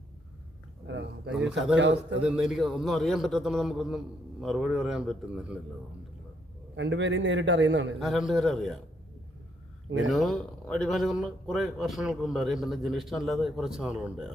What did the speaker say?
നമുക്കത് എനിക്ക് ഒന്നും അറിയാൻ പറ്റാത്ത നമുക്കൊന്നും മറുപടി പറയാൻ പറ്റുന്നില്ലല്ലോ. രണ്ടുപേരെയും നേരിട്ട് അറിയുന്നതാണ്. ആ, രണ്ടുപേരെ അറിയാം. വിനു അടിമാലി നമ്മൾ കുറേ വർഷങ്ങൾക്ക് മുമ്പ് അറിയാം. പിന്നെ ജനീഷിനല്ലാതെ കുറച്ച് നാളുണ്ട്.